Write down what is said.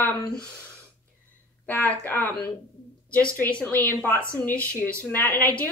Back just recently and bought some new shoes from that. And I do